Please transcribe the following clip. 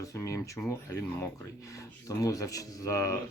Розуміємо чому, а він мокрий. Тому за